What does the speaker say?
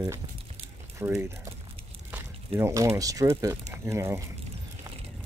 It freed. You don't want to strip it, you know.